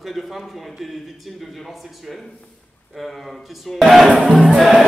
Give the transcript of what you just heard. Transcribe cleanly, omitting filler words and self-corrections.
Près de femmes qui ont été victimes de violences sexuelles, qui sont.